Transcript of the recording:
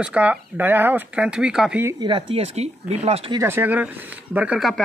इसका डाया है और स्ट्रेंथ भी काफ़ी रहती है इसकी बी प्लास्ट की। जैसे अगर वर्कर का।